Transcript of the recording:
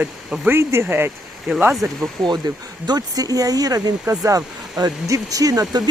Вийди геть. І Лазар виходив. Дочці Іаїра він казав: дівчина, тобі